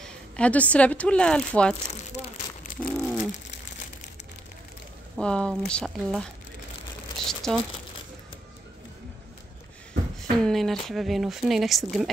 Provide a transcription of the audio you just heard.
هادو السرابت ولا الفوات؟ واو ما شاء الله. شفتوا فنينه الحبابين وفنينه كسقم.